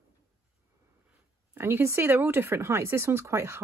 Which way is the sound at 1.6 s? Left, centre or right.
Right.